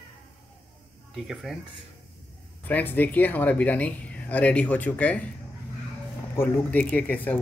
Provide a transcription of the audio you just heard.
ठीक है फ्रेंड्स। देखिए हमारा बिरयानी रेडी हो चुका है। आपको लुक देखिए कैसा।